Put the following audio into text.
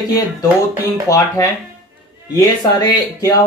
देखिए 2-3 पार्ट है, ये सारे क्या।